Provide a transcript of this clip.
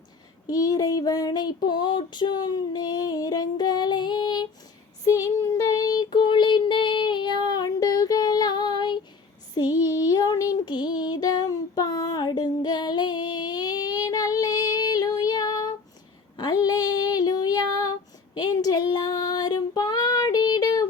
இறைவனை போற்றும் நேரங்களே, சிந்தை குளிர்ந்தே ஆண்டுகளாய் சீயோனின் கீதம் பாடுங்களேன். அல்லேலுயா அல்லேலுயா என்றெல்லாரும் பாடிடுவோம்.